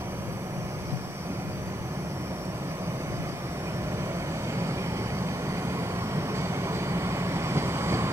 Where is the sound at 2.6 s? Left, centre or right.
Right.